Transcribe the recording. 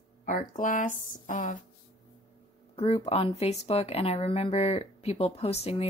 Art glass group on Facebook, and I remember people posting